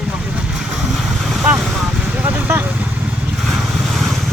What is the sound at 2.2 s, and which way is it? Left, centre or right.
Speech, right.